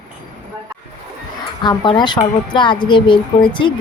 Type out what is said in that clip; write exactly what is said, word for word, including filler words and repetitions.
আমপানার শরবতটা আজকে বের করেছি।